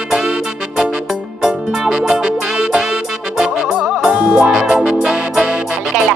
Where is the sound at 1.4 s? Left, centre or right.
Centre.